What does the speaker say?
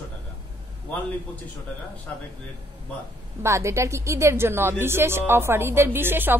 টাকা, অনলি 2500 টাকা, সাবেক রেট বাদ। বাদ। এটা কি ঈদের জন্য বিশেষ অফার, ঈদের বিশেষ।